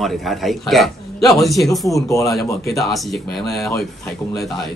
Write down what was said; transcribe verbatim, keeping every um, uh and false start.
我哋睇一睇嘅。係啦，因為我以前都呼喚過啦，有冇人記得亞視譯名咧？可以提供咧？但係。